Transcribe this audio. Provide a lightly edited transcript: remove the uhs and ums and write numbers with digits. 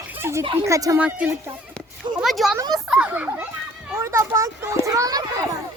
Küçücük bir kaçamakçılık yaptık. Ama canımız sıkıldı. Orada bankta oturana kadar.